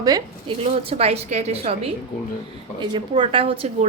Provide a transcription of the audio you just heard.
এগুলো হচ্ছে 22 ক্যারেটের সবই। এই যে পুরোটা হচ্ছে গোল্ড।